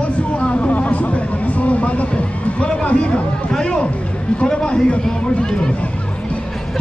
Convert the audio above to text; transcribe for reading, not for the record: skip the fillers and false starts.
A do Márcio pega, nessa lombada pega. Encolhe a barriga, caiu! Encolhe a barriga, pelo amor de Deus.